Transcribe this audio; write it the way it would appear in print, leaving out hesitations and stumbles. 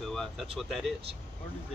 So that's what that is.